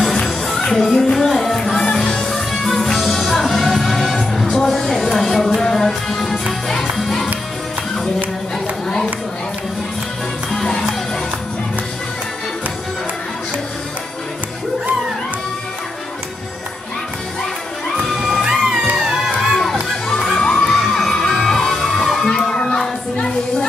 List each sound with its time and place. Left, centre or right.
0.6 s music: centre
2.5 s music: centre
8.8 s chatter: centre
10.5 s music: centre
18.1 s music: centre
18.4 s music: centre
19.4 s children shouting: centre
20.4 s crowd: centre
20.9 s music: centre